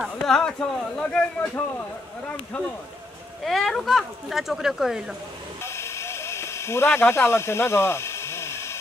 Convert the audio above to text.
वएह छ लगै मे छ आराम छलो। ए रुको जा चोकरे कहलो। पूरा घाटा लगतै न ग।